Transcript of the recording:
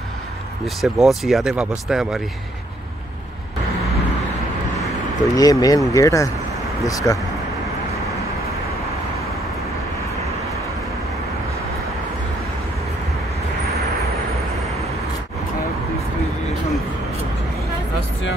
जिससे बहुत सी यादें वाबस्ता हैं हमारी। तो ये मेन गेट है जिसका।